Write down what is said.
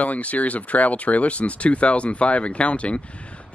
Selling series of travel trailers since 2005 and counting.